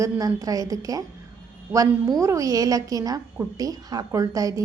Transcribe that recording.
ನಂತರ ಇದಕ್ಕೆ ಒಂದು 3 ಏಲಕ್ಕಿನ ಕುಟ್ಟಿ ಹಾಕ್ಕೊಳ್ತಾ ಇದ್ದೀನಿ.